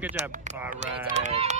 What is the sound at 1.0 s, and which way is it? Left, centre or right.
Speech, right.